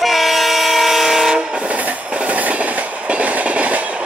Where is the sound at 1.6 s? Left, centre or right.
Right.